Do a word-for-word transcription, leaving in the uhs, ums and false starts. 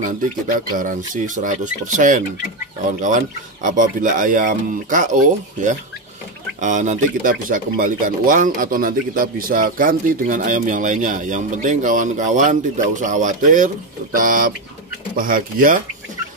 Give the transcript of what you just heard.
Nanti kita garansi seratus persen kawan-kawan. Apabila ayam K O ya, nanti kita bisa kembalikan uang atau nanti kita bisa ganti dengan ayam yang lainnya. Yang penting kawan-kawan tidak usah khawatir, tetap bahagia.